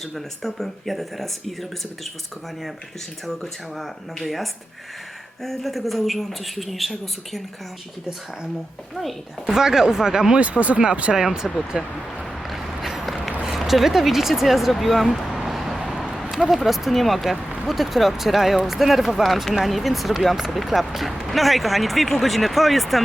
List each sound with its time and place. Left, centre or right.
0.4 s speech: centre
3.2 s speech: centre
9.5 s speech: centre
10.4 s speech: right
11.1 s speech: centre
11.7 s a sound: centre
13.4 s speech: centre
15.4 s vehicle: centre
15.9 s a sound: centre
16.5 s speech: centre